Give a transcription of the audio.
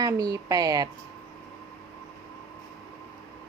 มี8